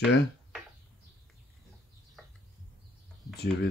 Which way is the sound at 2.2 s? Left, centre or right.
Centre.